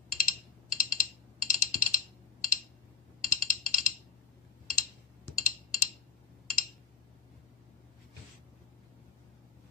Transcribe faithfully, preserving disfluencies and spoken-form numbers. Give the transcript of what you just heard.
(no speech)